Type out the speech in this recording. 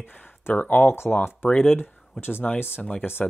They're all cloth braided, which is nice. And like I said,